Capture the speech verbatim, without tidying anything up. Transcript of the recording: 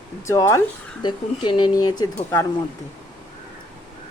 জল দেখুন টেনে নিয়েছে ধোকার মধ্যে।